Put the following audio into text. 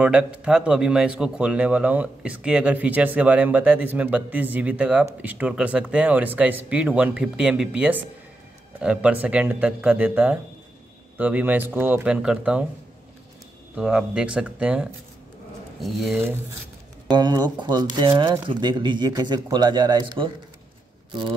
Product था। तो अभी मैं इसको खोलने वाला हूँ। इसके अगर फीचर्स के बारे में बताएं तो इसमें 32 GB तक आप स्टोर कर सकते हैं और इसका स्पीड 150 Mbps पर सेकेंड तक का देता है। तो अभी मैं इसको ओपन करता हूँ। तो आप देख सकते हैं ये तो हम लोग खोलते हैं तो देख लीजिए कैसे खोला जा रहा है इसको। तो।